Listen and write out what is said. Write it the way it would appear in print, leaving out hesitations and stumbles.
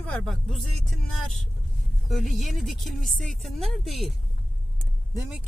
Var bak, bu zeytinler öyle yeni dikilmiş zeytinler değil. Demek.